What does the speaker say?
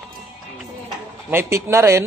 May peak na rin.